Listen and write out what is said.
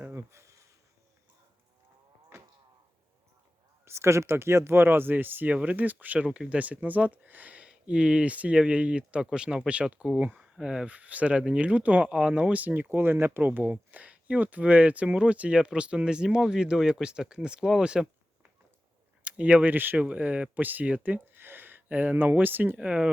Скажімо так, я два рази сіяв редиску ще років 10 назад. І сіяв я її також на початку, всередині лютого, а на осінь ніколи не пробував. І от в цьому році я просто не знімав відео, якось так не склалося. Я вирішив посіяти на осінь.